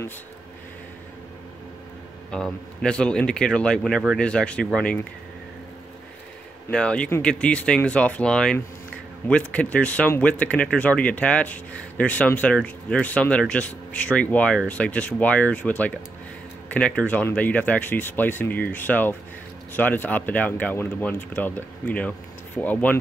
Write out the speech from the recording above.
And has a little indicator light whenever it is actually running. Now you can get these things offline. There's some with the connectors already attached. There's some that are just straight wires, like just wires with like connectors on them that you'd have to actually splice into yourself. So I just opted out and got one of the ones with all the, you know, one.